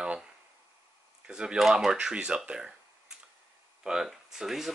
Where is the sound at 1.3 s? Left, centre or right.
Centre.